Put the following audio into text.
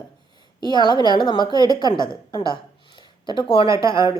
ഈ അളവിനാണ് നമുക്ക് എടുക്കേണ്ടത് കണ്ടോ. എന്നിട്ട് കോണായിട്ട്.